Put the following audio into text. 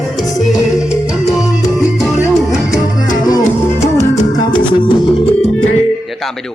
เดี๋ยวตามไปดู